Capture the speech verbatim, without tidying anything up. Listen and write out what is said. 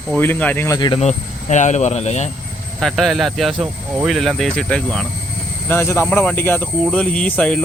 ഓയിലും കാര്യങ്ങളൊക്കെ ഇടുന്നത് ഞാൻ രാവിലെ പറഞ്ഞല്ലോ. ഞാൻ തട്ടയെല്ലാം അത്യാവശ്യം ഓയിലെല്ലാം തേച്ചിട്ടേക്കുവാണ്. എന്താണെന്ന് വെച്ചാൽ നമ്മുടെ വണ്ടിക്കകത്ത് കൂടുതൽ ഈ സൈഡിൽ.